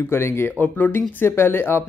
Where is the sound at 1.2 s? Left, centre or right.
Left.